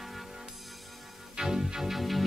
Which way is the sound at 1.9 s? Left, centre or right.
Centre.